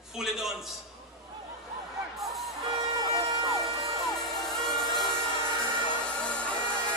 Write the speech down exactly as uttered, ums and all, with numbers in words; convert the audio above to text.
Fully done.